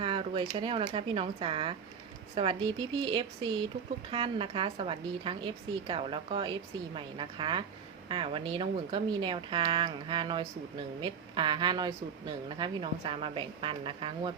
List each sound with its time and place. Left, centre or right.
0.0 s a woman's voice: right